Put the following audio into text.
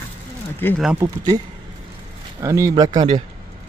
Okey, lampu putih. Ni belakang dia.